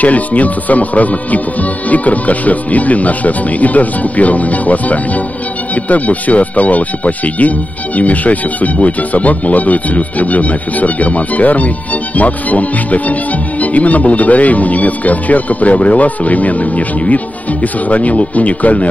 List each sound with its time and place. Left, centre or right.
0.0 s speech: left